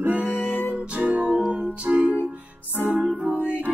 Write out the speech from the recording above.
Mến trung trinh, sống vui.